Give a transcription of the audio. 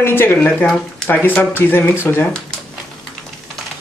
नीचे कर लेते हैं आप ताकि सब चीज़ें मिक्स हो जाएं।